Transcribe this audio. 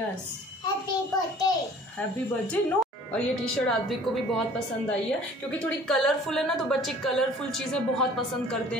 Yes, happy birthday, happy birthday no. और ये T shirt Advik को भी बहुत पसंद आई है क्योंकि थोड़ी कलरफुल है ना, तो बच्चे कलरफुल चीज़ें बहुत पसंद करते हैं।